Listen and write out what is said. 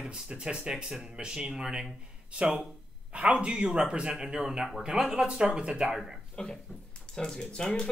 Of statistics and machine learning. So how do you represent a neural network? And let's start with the diagram. Okay, sounds good. So I'm going to put